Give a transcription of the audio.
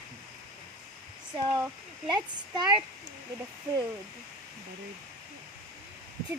So let's start with the food.